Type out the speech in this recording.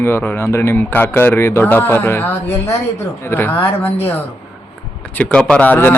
ಅವ್ರು ಅಂದ್ರೆ ನಿಮ್ ಕಾಕರ್ರಿ, ದೊಡ್ಡಪ್ಪರ್? ಅವ್ರು ಎಲ್ಲರೂ ಇದ್ರು, ಆರು ಮಂದಿ ಅವರು. ಚಿಕ್ಕಪ್ಪರ ಆರು ಜನ.